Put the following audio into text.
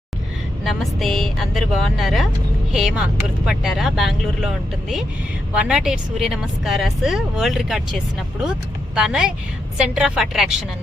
నమస్తే, అందరు బాగున్నారా? హేమ గుర్తుపట్టారా? బెంగళూరులో ఉంటుంది. 108 సూర్య నమస్కారాస్ వరల్డ్ రికార్డ్ చేసినప్పుడు తనే centre of attraction.